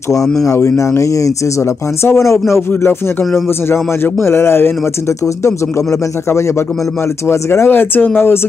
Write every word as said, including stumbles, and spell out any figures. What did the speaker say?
Gcwama engawinanga enye insizwa laphana. Sawubona kuphi nakuphi la kufuneka khona lo mbuso njengamanje kubingelelayo yena Mathinta Cebo intombi zomqamela benhlaka abanye baqamela imali thiwazi kana kwethu ngawe.